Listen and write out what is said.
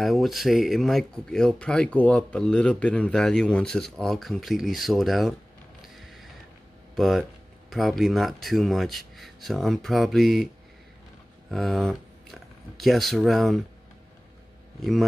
I would say it'll probably go up a little bit in value once it's all completely sold out, but probably not too much. So I'm probably guess around, you